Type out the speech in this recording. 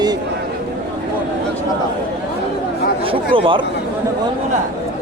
শুক্রবার।